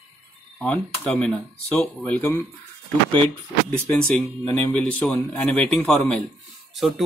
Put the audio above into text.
On terminal. So welcome to paid dispensing, the name will be shown and waiting for mail. So to